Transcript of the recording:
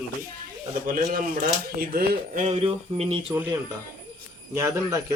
ഉണ്ട്. അതുപോലെ നമ്മുടെ ഇത് ഒരു മിനി ചൂണ്ടയാണ് കേട്ടോ. ഞാൻ അത് ഉണ്ടാക്കിയത്.